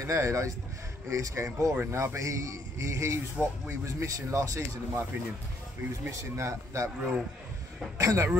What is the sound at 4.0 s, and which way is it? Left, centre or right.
Speech, right.